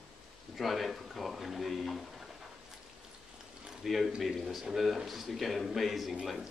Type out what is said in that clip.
The dried apricot and the oat mealiness, and then just again amazing length.